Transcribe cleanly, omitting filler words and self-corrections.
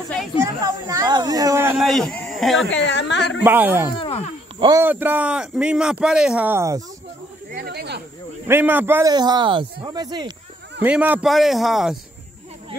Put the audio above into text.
Vaya. Otra, mismas parejas. Mismas parejas. Mismas parejas.